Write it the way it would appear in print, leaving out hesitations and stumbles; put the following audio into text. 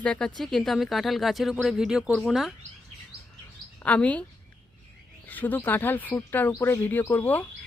দেখাচ্ছি, কিন্তু আমি কাঁঠাল গাছের উপরে ভিডিও করব না, আমি শুধু কাঁঠাল ফ্রুটটার উপরে ভিডিও করব।